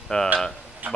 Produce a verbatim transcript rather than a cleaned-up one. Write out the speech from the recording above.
Uh,